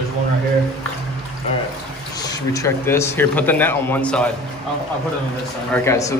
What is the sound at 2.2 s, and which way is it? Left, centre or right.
Speech, centre.